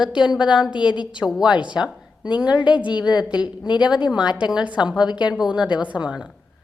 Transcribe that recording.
29-ാം തീയതി ചൊവ്വാഴ്ച നിങ്ങളുടെ ജീവിതത്തിൽ നിരവധി മാറ്റങ്ങൾ സംഭവിക്കാൻ പോകുന്ന ദിവസമാണ്.